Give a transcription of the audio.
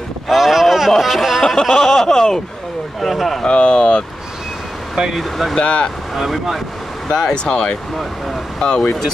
Oh my god! Oh. That is high. Oh, we've just.